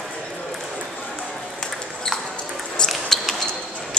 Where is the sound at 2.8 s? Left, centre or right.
Centre.